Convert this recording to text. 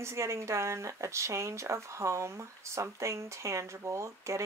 Getting done, a change of home, something tangible, getting